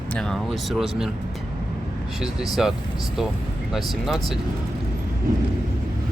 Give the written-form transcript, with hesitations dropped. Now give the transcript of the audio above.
Ага, ось розмір 60 100 на 17.